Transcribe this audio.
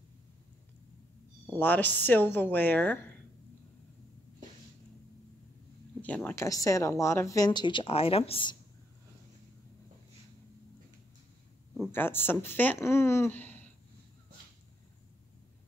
A lot of silverware. Again, like I said, a lot of vintage items. We've got some Fenton.